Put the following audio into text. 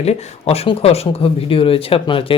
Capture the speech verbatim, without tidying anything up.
অসংখ্য অসংখ্য ভিডিও রয়েছে, আপনারা চাইলে।